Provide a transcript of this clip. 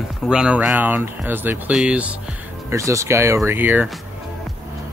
Run around as they please. There's this guy over here.